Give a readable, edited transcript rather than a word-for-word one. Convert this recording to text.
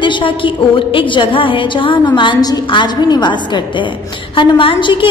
दिशा की ओर एक जगह है जहां हनुमान जी आज भी निवास करते हैं। हनुमान जी के